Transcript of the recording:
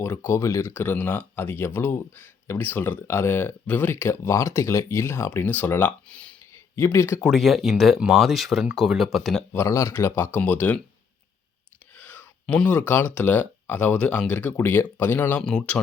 ஒரு கோவில் இருக்கிறதுனா அது எவ்வளோ, எப்படி சொல்கிறது, அதை விவரிக்க வார்த்தைகளே இல்லை அப்படின்னு சொல்லலாம். இப்படி இருக்கக்கூடிய இந்த மாதேஸ்வரன் கோவிலை பற்றின வரலாறுகளை பார்க்கும்போது, முன்னொரு காலத்தில், அதாவது அங்கே இருக்கக்கூடிய 14ஆம் நூற்றாண்டு.